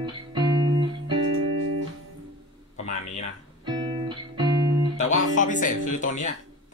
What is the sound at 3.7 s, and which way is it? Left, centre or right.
Music, centre.